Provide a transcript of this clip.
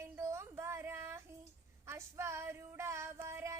Varahi Ashwarudha.